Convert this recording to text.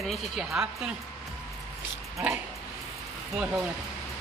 A gente é rápido, né? Ai, bom jogo, né?